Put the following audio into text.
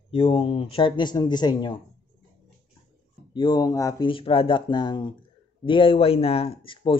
Yung sharpness ng design nyo. Yung finished product ng DIY na exposure.